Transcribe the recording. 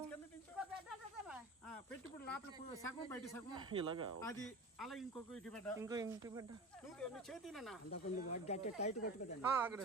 పెట్టి ఇప్పుడు లోపల సగం బయట సగం. ఇలాగా. అది అలా ఇంకొక ఇటు పెట్ట. ఇంకో ఇంటి బిడ్డ. నువ్వు చేతినా? గట్టి టైట్ కొట్టుకోదండి. అక్కడ.